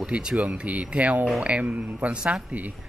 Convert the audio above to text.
Thị trường thì theo em quan sát thì